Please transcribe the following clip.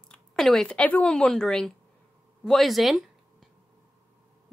Anyway, for everyone wondering what is in